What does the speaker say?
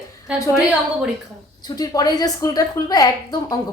তারপরেই অঙ্ক পরীক্ষা। ছুটির পরেই যে স্কুলটা খুলবে একদম অঙ্ক।